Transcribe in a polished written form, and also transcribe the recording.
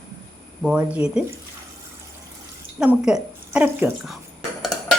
Boil ചെയ്ത് നമുക്ക് ഇറക്കി വെക്കാം.